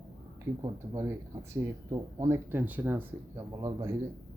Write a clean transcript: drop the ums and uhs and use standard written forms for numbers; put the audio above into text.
কী করতে পারি, আছি একটু অনেক টেনশনে আছি যা বলার বাহিরে।